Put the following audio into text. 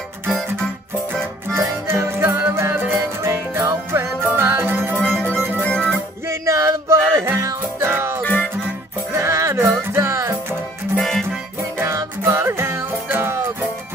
You ain't never caught a rabbit and you ain't no friend of mine. You ain't nothing but a hound dog, crying all the time. You ain't nothing but a hound dog.